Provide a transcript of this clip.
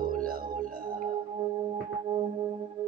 Hola, hola.